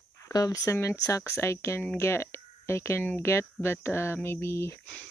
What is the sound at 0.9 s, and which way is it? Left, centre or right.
Speech, left.